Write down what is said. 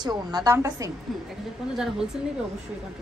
ওড়না, দামটা সেম। 1050। যারা হোলসেল নেবে অবশ্যই।